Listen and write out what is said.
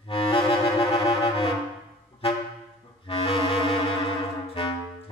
(no speech)